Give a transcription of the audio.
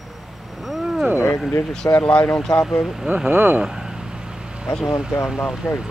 Oh. Air conditioner satellite on top of it. Uh-huh. That's a $100,000 trailer.